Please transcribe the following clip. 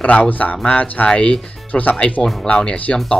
เราสามารถใช้โทรศัพท์ iPhone ของเราเนี่ยเชื่อมต่อ